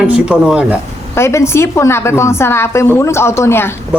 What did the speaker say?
10 พอนอนแหละ ไปเป็น10พุ่นน่ะไปกองสลากไปหมุนก็เอาตัวเนี่ย บ